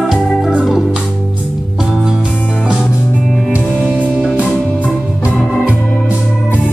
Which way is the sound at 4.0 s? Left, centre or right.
Centre.